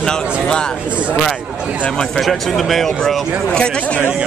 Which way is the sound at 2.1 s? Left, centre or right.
Centre.